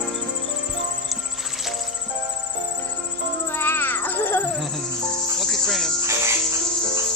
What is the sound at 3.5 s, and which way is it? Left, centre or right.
Music, left.